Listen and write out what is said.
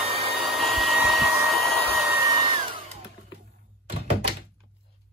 (no speech)